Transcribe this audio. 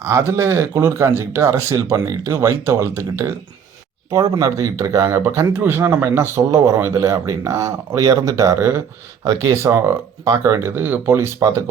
அதில் குளிர் காஞ்சிக்கிட்டு அரசியல் பண்ணிக்கிட்டு வயிற்றை வளர்த்துக்கிட்டு பொழப்பு நடத்திக்கிட்டு இருக்காங்க. இப்போ கன்க்ளூஷனாக நம்ம என்ன சொல்ல வரோம் இதில் அப்படின்னா, அவர் இறந்துட்டார், அது கேஸாக பார்க்க வேண்டியது போலீஸ் பார்த்துக்கு.